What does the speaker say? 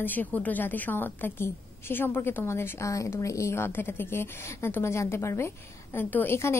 বাংলাদেশের ক্ষুদ্র জাতিসত্তা কি সে সম্পর্কে তোমরা এই অধ্যায়টা থেকে তোমরা জানতে পারবে। তো এখানে।